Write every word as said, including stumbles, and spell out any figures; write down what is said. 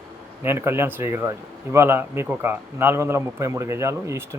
నేను కళ్యాణ్ శ్రీగిరిరాజు. ఇవాళ మీకు ఒక నాలుగు వందల ముప్పై మూడు గజాలు ఈస్ట్.